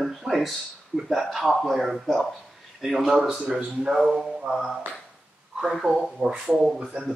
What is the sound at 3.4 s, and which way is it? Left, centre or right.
Speech, centre.